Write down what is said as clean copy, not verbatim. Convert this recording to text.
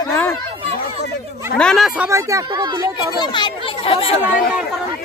হ্যাঁ, না না, সবাইকে একটা করে দিলেই তো হবে।